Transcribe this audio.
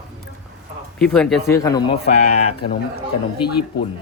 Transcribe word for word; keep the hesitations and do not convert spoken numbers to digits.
พี่เพิ่นจะซื้อขนมมาฝากขนมขนมที่ญี่ปุ่น